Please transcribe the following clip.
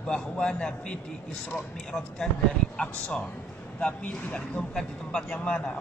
Bahwa Nabi di Isra Mi'rajkan dari Aqsa, tapi tidak ditemukan di tempat yang mana.